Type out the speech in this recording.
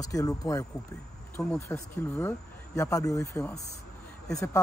Parce que le pont est coupé. Tout le monde fait ce qu'il veut, il n'y a pas de référence. Et c'est pas